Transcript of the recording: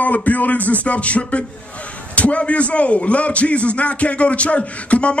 All the buildings and stuff tripping. 12 years old, love Jesus. Now I can't go to church because my